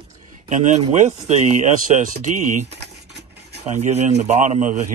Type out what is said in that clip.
And then with the SSD, if I can get in the bottom of it